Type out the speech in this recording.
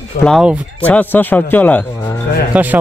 Lâu sao sao cho là có sao.